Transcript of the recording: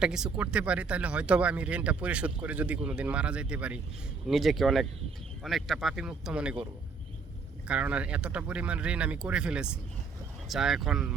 কিছু করতে পারি, তাহলে হয়তোবা আমি ঋণটা পরিশোধ করে যদি কোনোদিন মারা যাইতে পারি, নিজেকে অনেকটা পাপীমুক্ত মনে করব। কারণ এতটা পরিমাণ ঋণ আমি করে ফেলেছি যা এখন।